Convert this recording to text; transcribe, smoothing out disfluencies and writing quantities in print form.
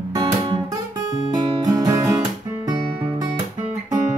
(no speech)